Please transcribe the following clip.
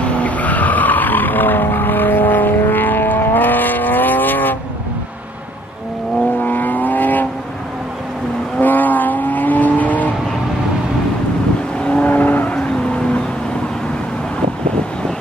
(no speech)